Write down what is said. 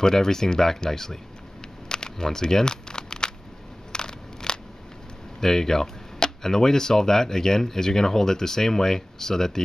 Put everything back nicely. Once again, there you go. And the way to solve that, again, is you're going to hold it the same way so that the